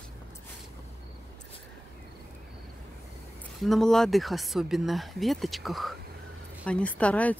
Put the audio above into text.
На молодых особенно веточках они стараются.